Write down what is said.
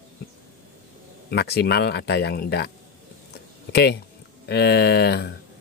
maksimal, ada yang enggak. Oke.